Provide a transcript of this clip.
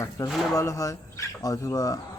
Doctor হলে ভালো হয়, অথবা।